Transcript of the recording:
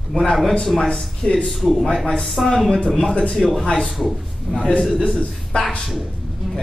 When I went to my kid's school, my son went to Mukilteo High School. Now this is factual. Okay?